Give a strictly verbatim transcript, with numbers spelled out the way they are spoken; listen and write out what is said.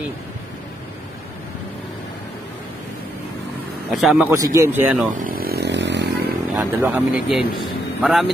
Kasama ko si James, ayan o. Ayan, dalawa kami ni James. Marami.